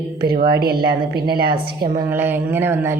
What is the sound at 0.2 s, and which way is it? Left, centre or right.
Speech, right.